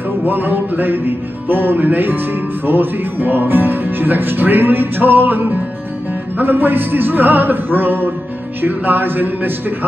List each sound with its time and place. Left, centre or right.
0.3 s music: right
8.5 s speech: right